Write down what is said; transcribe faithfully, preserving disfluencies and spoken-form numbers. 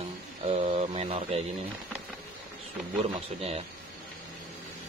Eh, menor kayak gini nih, subur maksudnya ya.